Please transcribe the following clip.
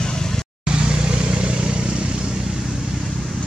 (no speech)